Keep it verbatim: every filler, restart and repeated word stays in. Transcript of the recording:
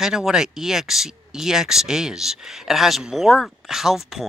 Kind of what a E X E X is. It has more health points.